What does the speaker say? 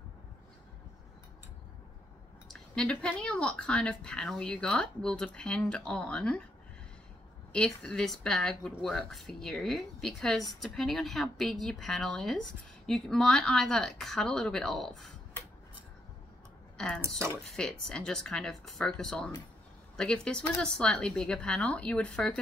Now, depending on what kind of panel you got will depend on if this bag would work for you, because depending on how big your panel is, you might either cut a little bit off and so it fits and just kind of focus on, like if this was a slightly bigger panel, you would focus